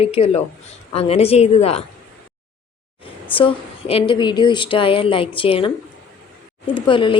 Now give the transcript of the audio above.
കഴിക്കുമല്ലോ, അങ്ങനെ ചെയ്തതാ. സോ എന്റെ വീഡിയോ ഇഷ്ടമായാൽ ലൈക്ക് ചെയ്യണം. ഇതുപോലുള്ള.